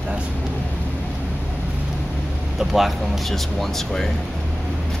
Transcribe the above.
That's cool. The black one was just one square.